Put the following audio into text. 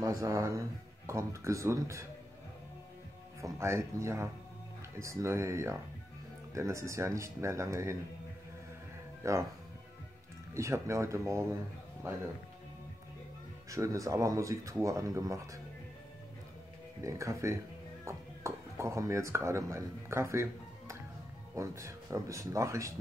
Mal sagen, kommt gesund vom alten Jahr ins neue Jahr, denn es ist ja nicht mehr lange hin. Ja, ich habe mir heute Morgen meine schöne Saba-Musiktruhe angemacht, den Kaffee, koche mir jetzt gerade meinen Kaffee und ein bisschen Nachrichten.